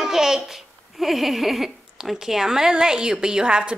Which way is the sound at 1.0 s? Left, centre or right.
Centre.